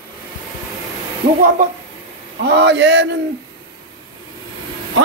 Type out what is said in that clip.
요거 한번, 아, 얘는.